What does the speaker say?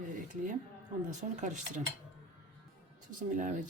Ekleyeyim. Ondan sonra karıştırayım. Tuzumu ilave edeceğim.